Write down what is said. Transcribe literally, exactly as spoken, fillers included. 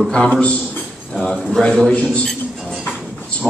of Commerce. Uh, congratulations. Uh, small.